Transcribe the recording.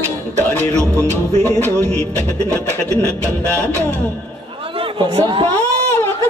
దాని రూపు నువ్వేనో ఈ తకదిన్న తకదిన్న తందానా. సూపర్.